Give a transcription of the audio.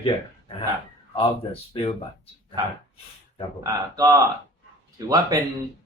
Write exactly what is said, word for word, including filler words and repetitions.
นะฮะ of the Speelbaars ครับ ครับผม อ่าก็ถือว่าเป็น